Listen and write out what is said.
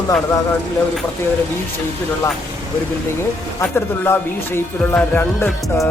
ഒന്നാണ്. കണ്ടില്ലേ, ഒരു പ്രത്യേകതരം വി ഷേപ്പിലുള്ള ഒരു ബിൽഡിങ്. അത്തരത്തിലുള്ള വി ഷേപ്പിലുള്ള രണ്ട്